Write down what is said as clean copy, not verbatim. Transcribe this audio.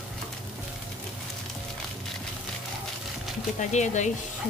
Dikit aja ya guys.